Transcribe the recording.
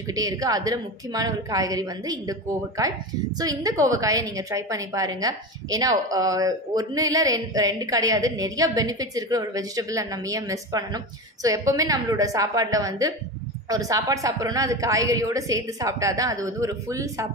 இருக்குது. அதில் முக்கியமான ஒரு காய்கறி வந்து இந்த கோவக்காய். ஸோ இந்த கோவக்காயை நீங்கள் ட்ரை பண்ணி பாருங்கள். ஏன்னா ஒன்று இல்லை ரெண்டு கிடையாது, நிறையா பெனிஃபிட்ஸ் இருக்கிற ஒரு வெஜிடபிளை நம்ம ஏன் மிஸ் பண்ணணும்? ஸோ எப்போவுமே நம்மளோட சாப்பாட்டில் வந்து ஒரு சாப்பாடு சாப்பிட்றோன்னா அது காய்கறியோடு சேர்த்து சாப்பிட்டா தான் அது வந்து ஒரு ஃபுல் சாப்பாடு.